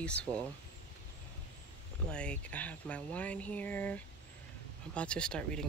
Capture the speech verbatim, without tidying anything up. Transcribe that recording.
Peaceful. Like, I have my wine here. I'm about to start reading.